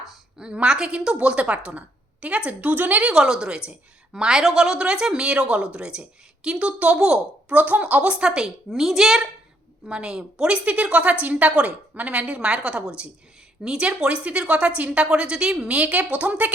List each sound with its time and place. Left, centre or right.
0.1 s a woman's voice: centre; by 3.1 s right
3.1 s a woman's voice: centre
7.5 s a woman's voice: right